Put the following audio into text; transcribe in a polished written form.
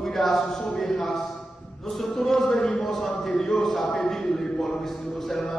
Cuida a sus ovejas, nosotros venimos ante Dios a pedirle por nuestros hermanos.